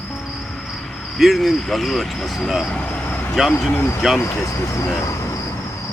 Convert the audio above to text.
Birinin gazoz açmasına, camcının cam kesmesine.